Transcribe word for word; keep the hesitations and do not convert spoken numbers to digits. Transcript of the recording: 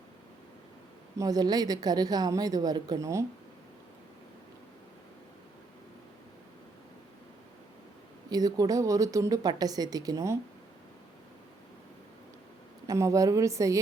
முதல்ல இது கருகாமல் இது வறுக்கணும். இது கூட ஒரு துண்டு பட்டை சேர்த்திக்கணும். நம்ம வறுவல் செய்ய.